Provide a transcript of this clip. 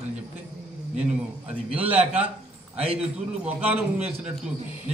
చెప్తే నేను అది వినలేక 5 తూర్లు మొఖాన ఉమ్మేసినట్లు.